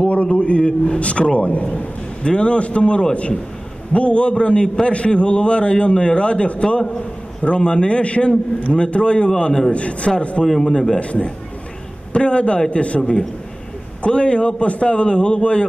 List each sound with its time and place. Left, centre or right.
0.0 s a man's voice: left; by 9.6 s centre
9.7 s a man's voice: left
10.4 s a man's voice: centre
11.0 s a man's voice: left
14.0 s a man's voice: left